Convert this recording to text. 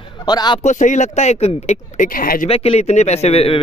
और आपको सही लगता है एक हैचबैक के लिए इतने पैसे?